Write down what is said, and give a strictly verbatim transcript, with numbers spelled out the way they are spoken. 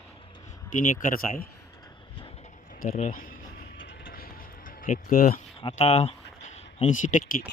तीन एकरचा आहे. तर एक आता ऐंशी टक्के.